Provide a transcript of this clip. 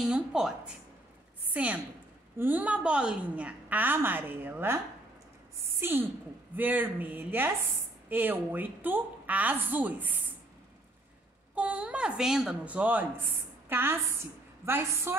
Em um pote, sendo uma bolinha amarela, 5 vermelhas e 8 azuis. Com uma venda nos olhos, Cássio vai